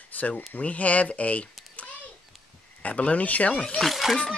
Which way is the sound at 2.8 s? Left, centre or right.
Left.